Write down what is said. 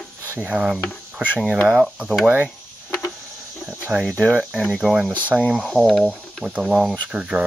See how I'm pushing it out of the way? That's how you do it, and you go in the same hole with the long screwdriver.